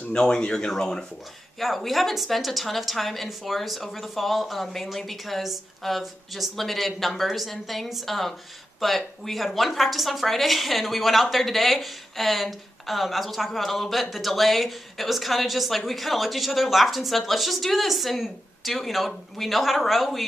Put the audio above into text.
Knowing that you're going to row in a four? Yeah, we haven't spent a ton of time in fours over the fall, mainly because of just limited numbers and things. But we had one practice on Friday, and we went out there today, and as we'll talk about in a little bit, the delay, it was kind of just like we kind of looked at each other, laughed, and said, let's just do this and do, you know, we know how to row.